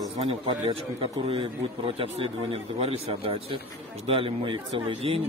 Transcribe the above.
Звонил подрядчикам, которые будут проводить обследование, договорились о дате. Ждали мы их целый день.